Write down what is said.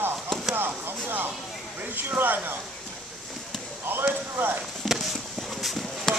Come down, come down. Reach your right now. All the way to the right.